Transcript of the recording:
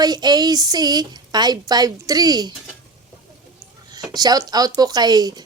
AC 553. Shout out po kay